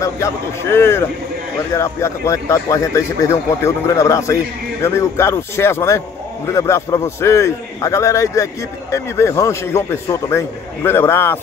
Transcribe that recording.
O Thiago Teixeira, galera de Arapiraca conectado com a gente aí, sem perder um conteúdo. Um grande abraço aí, meu amigo Carlos Chesma, né? Um grande abraço pra vocês. A galera aí da equipe MV Rancho em João Pessoa também. Um grande abraço.